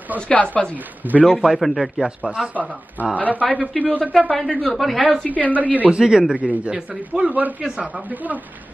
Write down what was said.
उसके आसपास ही है। बिलो 500 के आसपास। आसपास, हाँ। मतलब 550 भी हो सकता है, 500 भी हो सकता है, पर है उसी के अंदर की रेंज। उसी के अंदर की रेंज है। Yes sir, full work के साथ आप देखो ना।